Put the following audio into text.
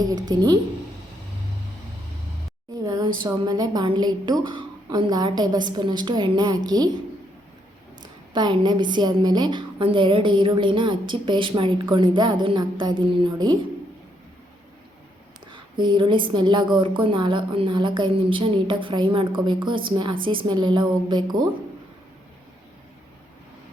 ಇಡ್ತೀನಿ. ಇವಾಗ ಒಂದು ಸ್ಟವ್ ಮೇಲೆ ಬಾಣಲೆ ಇಟ್ಟು ಒಂದು 6 ಟೇಬಲ್ ಸ್ಪೂನಷ್ಟು ಎಣ್ಣೆ ಹಾಕಿ. ಎಣ್ಣೆ ಬಿಸಿ ಆದಮೇಲೆ ಒಂದೆರಡು ಈರುಳ್ಳಿನ ಹಚ್ಚಿ ಪೇಸ್ಟ್ ಮಾಡಿ ಇಟ್ಕೊಂಡಿದ್ದೆ, ಅದನ್ನು ಹಾಕ್ತಾಯಿದ್ದೀನಿ ನೋಡಿ. ಈರುಳ್ಳಿ ಸ್ಮೆಲ್ ಆಗೋವರೆಗೂ ಒಂದು 4-5 ನಿಮಿಷ ನೀಟಾಗಿ ಫ್ರೈ ಮಾಡ್ಕೋಬೇಕು. ಹಸಿ ಸ್ಮೆಲ್ಲೆಲ್ಲ ಹೋಗಬೇಕು.